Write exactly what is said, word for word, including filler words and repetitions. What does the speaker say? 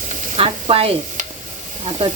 आठ पाय आहेत. आता.